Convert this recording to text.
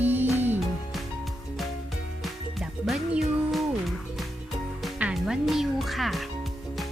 W อ่านว่า new ค่ะ